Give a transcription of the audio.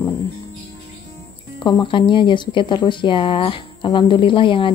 Kok makannya Jasuke terus ya? Alhamdulillah yang ada.